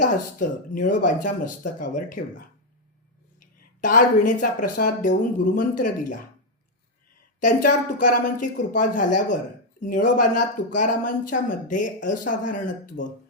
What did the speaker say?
हस्त निळोबांच्या मस्तकावर ठेवला. टाळ वीणेचा प्रसाद देऊन गुरुमंत्र दिला. त्यांच्यावर तुकारामांची कृपा झाल्यावर निळोबांना तुकारामांच्या मध्ये असाधारणत्व.